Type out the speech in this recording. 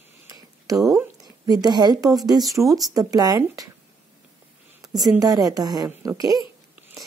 तो with the help of this roots the plant जिंदा रहता है, ओके।